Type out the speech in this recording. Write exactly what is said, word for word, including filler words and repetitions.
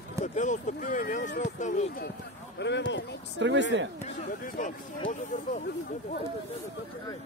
Те да отстъпи, бе, няма ще остава. Тръгвай с нея. Може гърба.